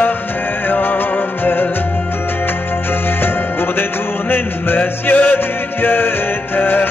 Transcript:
En elle pour détourner mes yeux du Dieu éternel.